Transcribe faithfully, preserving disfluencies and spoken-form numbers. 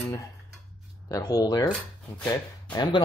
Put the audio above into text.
That hole there, okay. I am gonna